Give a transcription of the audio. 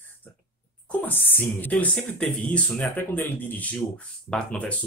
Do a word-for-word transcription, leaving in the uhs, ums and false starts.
Como assim? Então ele sempre teve isso, né? Até quando ele dirigiu Batman versus.